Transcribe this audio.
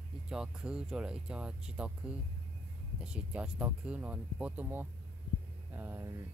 Ib co khwb rau lawm, ib co tsis tau khwb. Tab sis cov tsis tau khwb no puab tuaj muab.